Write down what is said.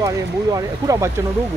ရွာတယ်မိုးရွာတယ်အခုတော့မှကျွန်တော်တို့